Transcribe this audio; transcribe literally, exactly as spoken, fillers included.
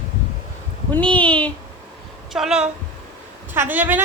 হুনি, চলো ছাদে যাবে না?